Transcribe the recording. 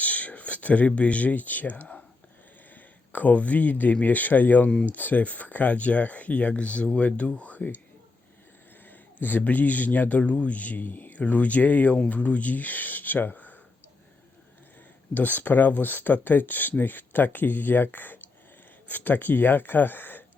W tryby życia, covidy mieszające w kadziach jak złe duchy, z bliżnia do ludzi, ludziejom w ludziszczach, do spraw ostatecznych takich jak w takijakach.